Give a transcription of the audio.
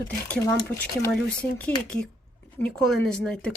Тут такі лампочки малюсенькі, які ніколи не знайти.